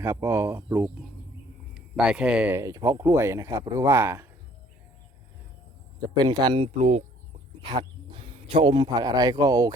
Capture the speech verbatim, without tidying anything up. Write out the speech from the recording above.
ครับก็ปลูก ได้แค่เฉพาะกล้วยนะครับ หรือว่า จะเป็นการปลูก ผัก ชะอมผักอะไรก็โอ